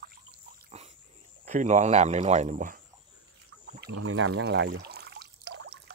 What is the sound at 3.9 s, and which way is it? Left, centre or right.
Speech, right.